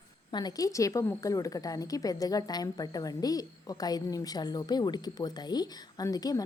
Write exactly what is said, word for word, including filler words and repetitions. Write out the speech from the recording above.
మనకి చేప ముక్కలు ఉడకటానికి పెద్దగా టైం పట్టవండి, ఒక ఐదు నిమిషాల్లోపే ఉడికిపోతాయి. అందుకే.